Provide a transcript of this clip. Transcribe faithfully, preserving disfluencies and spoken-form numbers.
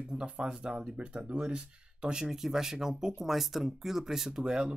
Segunda fase da Libertadores. Então é um time que vai chegar um pouco mais tranquilo para esse duelo.